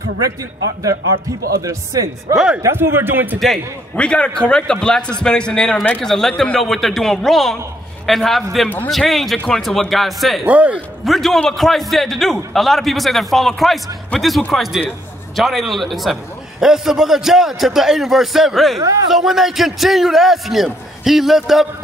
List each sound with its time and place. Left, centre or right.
1.6 s speech: right
2.3 s a man's voice: centre
2.6 s a man's voice: right
3.9 s a man's voice: centre
10.4 s a man's voice: centre
11.1 s a man's voice: centre